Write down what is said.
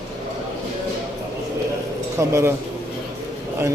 Kamera. Aynı.